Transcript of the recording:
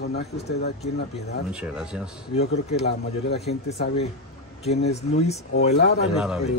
Personaje usted aquí en La Piedad. Muchas gracias. Yo creo que la mayoría de la gente sabe quién es Luis o el Árabe. El Árabe.